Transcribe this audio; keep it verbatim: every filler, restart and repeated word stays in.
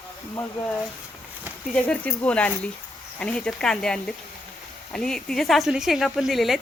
मग अं, तिच्या घरचीच गोण आणली आणि ह्याच्यात कांदे आणलेत आणि तिच्या सासूने शेंगा पण दिलेल्या आहेत.